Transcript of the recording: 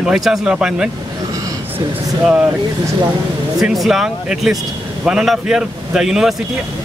Vice Chancellor appointment since long, at least 1.5 year, the university.